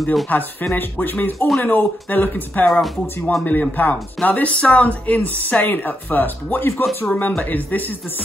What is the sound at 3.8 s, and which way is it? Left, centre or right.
Speech, left.